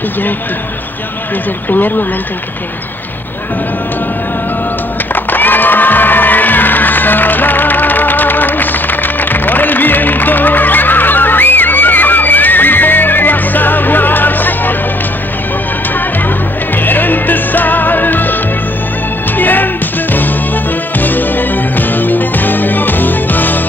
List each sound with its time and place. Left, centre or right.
1.7 s speech: left
5.1 s music: left
16.7 s music: left
19.3 s music: left